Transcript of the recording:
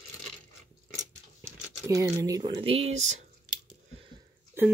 And I need one of these. And